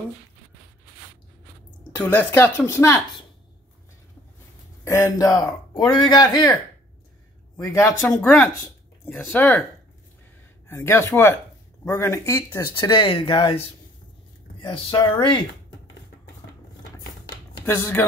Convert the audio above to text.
To Let's Catch Some Snaps. And what do we got here? We got some grunts. Yes, sir. And guess what? We're going to eat this today, guys. Yes, sirree. This is going